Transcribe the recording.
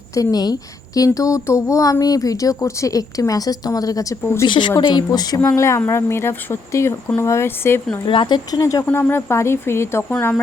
নেই, কিন্তু তবুও আমি ভিডিও করছি একটি মেসেজ তোমাদের কাছে পৌঁছে। বিশেষ করে এই পশ্চিমবাংলায় আমরা মেয়েরা সত্যিই কোনোভাবে সেফ নই। রাতের ট্রেনে যখন আমরা বাড়ি ফিরি তখন আমরা।